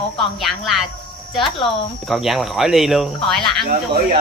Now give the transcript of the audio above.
Còn dặn là chết luôn. Còn dặn là khỏi đi luôn. Khỏi là ăn chung.